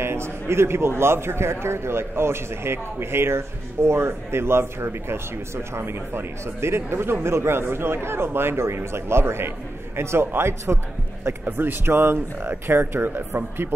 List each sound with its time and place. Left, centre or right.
0.0 s a man's voice: right
11.4 s speech: right